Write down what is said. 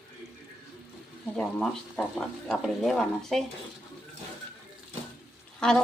જો મસ્ત પાક આપણે લેવાનો છે. સારો.